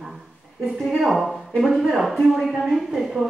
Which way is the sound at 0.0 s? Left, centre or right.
Centre.